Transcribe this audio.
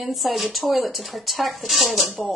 Inside the toilet to protect the toilet bowl.